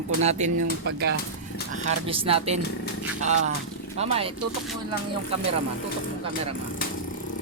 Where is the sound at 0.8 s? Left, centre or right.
Right.